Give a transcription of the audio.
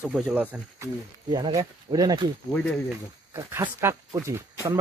সবাই চলে আছেন। কি হানাকে? ওইটা নাকি? ওইটা, ওইটা। খাস কাক কচি?